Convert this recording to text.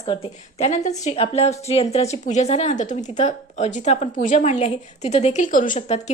करते. त्यानंतर आपल्या श्रीयंत्राची पूजा झाल्यानंतर तुम्ही तिथं जिथं आपण पूजा मांडली आहे तिथं देखील करू शकतात.